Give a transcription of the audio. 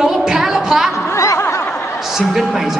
ว่าแพ้แล้วพาน ซิงเกิลใหม่